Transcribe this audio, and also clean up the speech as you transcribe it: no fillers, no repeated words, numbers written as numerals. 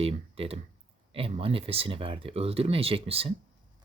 Dedim. Emma nefesini verdi. Öldürmeyecek misin?